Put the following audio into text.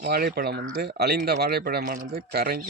வாழைப்பழம் வந்து அழிந்த வாழைப்பழமானது கரைந்து.